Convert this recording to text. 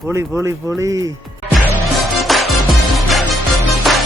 പൊളി പൊളി പൊളി.